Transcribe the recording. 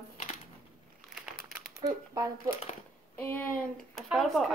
Fruit by the Book. And I forgot about